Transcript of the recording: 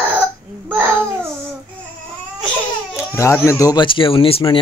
रात में 2 बज के 19 मिनट।